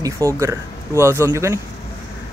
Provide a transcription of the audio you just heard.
Defogger dual zone juga nih.